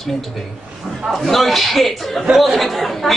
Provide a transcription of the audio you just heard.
Meant to be. No shit. Well, you